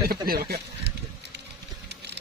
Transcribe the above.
हे बघा.